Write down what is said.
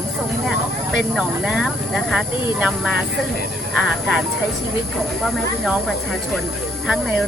ทรงเนี่ยเป็นหนองน้ำนะคะที่นำมาซึ่ง การใช้ชีวิตของพ่อแม่พี่น้องประชาชนทั้งใน